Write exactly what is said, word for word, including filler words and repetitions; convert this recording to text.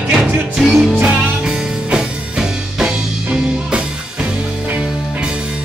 Get your two-time.